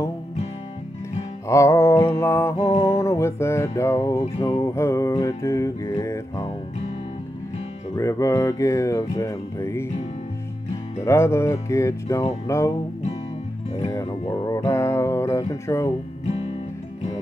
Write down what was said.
All alone with their dogs, no hurry to get home. The river gives them peace that other kids don't know, in a world out of control.